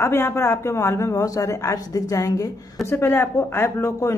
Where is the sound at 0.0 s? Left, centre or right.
Left.